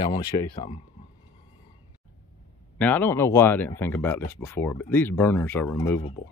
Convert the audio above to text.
I want to show you something. Now, I don't know why I didn't think about this before, but these burners are removable.